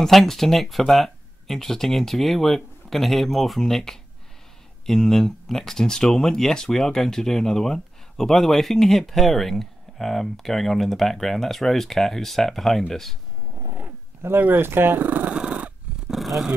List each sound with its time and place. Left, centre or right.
0.0 s speech: centre
13.7 s dog: right
14.4 s speech: right
16.1 s a sound: centre